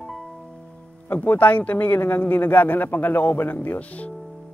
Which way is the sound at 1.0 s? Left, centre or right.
Left.